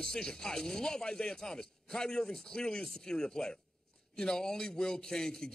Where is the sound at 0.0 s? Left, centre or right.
Centre.